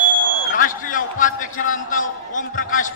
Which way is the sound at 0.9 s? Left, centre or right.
Left.